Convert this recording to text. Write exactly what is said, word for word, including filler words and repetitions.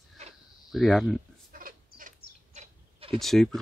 But he hadn't. He'd super